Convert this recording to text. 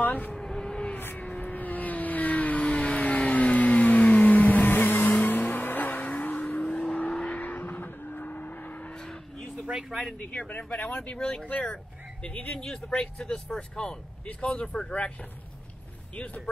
On. Use the brakes right into here, but everybody, I want to be really clear that he didn't use the brakes to this first cone. These cones are for direction. He used the